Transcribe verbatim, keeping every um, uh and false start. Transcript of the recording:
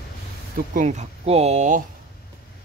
뚜껑 닫고.